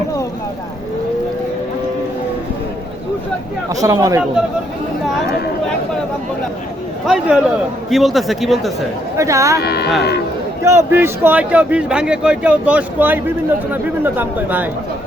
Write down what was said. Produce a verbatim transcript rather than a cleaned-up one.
আসসালামু আলাইকুম। কি বলতেছে, কি বলতেছে? এটা হ্যাঁ, কেউ বিশ কয়, কেউ বিশ ভাঙে কয়, কেউ দশ কয়, বিভিন্ন জনের বিভিন্ন দাম কয় ভাই।